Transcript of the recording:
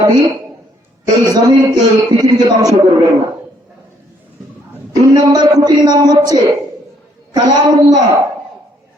আলামিন এই জমিনকে, এই পৃথিবীকে ধ্বংস করবেন না। 3 নম্বর খুঁটির নাম হচ্ছে কালামুল্লাহ।